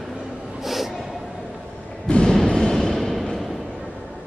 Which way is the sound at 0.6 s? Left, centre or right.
Centre.